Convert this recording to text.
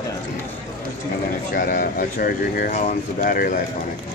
And then it's got a charger here. How long's the battery life on it?